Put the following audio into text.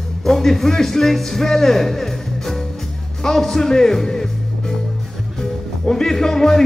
Um die Flüchtlingswelle aufzunehmen. Und wir kommen heute